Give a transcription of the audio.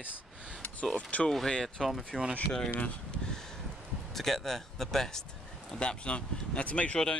This sort of tool here, Tom, if you want to show them, to get the best adapter. Now, to make sure I don't